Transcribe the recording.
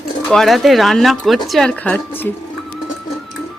কড়াতে রান্না করছে আর খাচ্ছি।